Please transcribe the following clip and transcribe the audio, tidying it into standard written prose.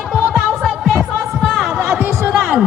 2,000 pesos pa na additional.